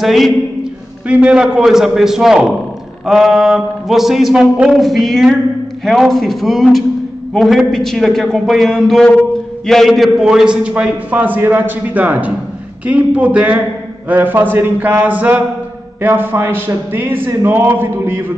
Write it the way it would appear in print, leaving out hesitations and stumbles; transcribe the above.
Aí, primeira coisa, pessoal, vocês vão ouvir healthy food, vão repetir aqui acompanhando, e aí depois a gente vai fazer a atividade. Quem puder fazer em casa, é a faixa 19 do livro.